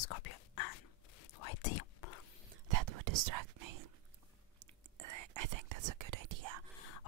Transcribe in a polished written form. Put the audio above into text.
Scorpio and YT. That would distract me. I think that's a good idea.